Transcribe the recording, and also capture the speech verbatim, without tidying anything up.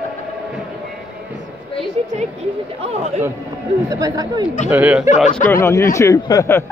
You should take, you should, oh, ooh, ooh, where's that going? Uh, yeah, right, it's going on YouTube.